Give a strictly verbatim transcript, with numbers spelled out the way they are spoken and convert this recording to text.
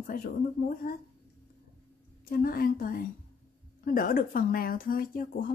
Phải rửa nước muối hết cho nó an toàn, nó đỡ được phần nào thôi chứ cũng không.